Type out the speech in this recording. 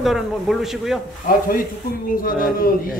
뭐 모르시고요? 아, 저희 두꺼비 봉사단은.